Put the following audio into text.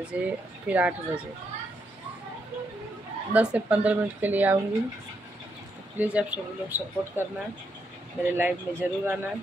बजे, फिर 8 बजे, 10 से 15 मिनट के लिए आऊँगी। तो प्लीज़ आप सभी लोग सपोर्ट करना, मेरे लाइव में ज़रूर आना।